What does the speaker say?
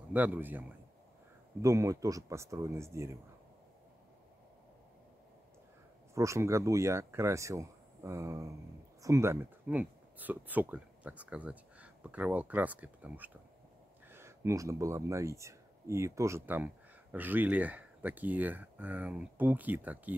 Да, друзья мои, дом мой тоже построен из дерева. В прошлом году я красил фундамент, ну, цоколь, так сказать, покрывал краской, потому что нужно было обновить. И тоже там жили такие пауки, такие.